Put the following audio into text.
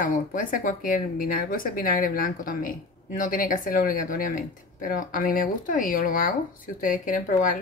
Sabor. Puede ser cualquier vinagre, puede ser vinagre blanco también. No tiene que hacerlo obligatoriamente, pero a mí me gusta y yo lo hago. Si ustedes quieren probarlo.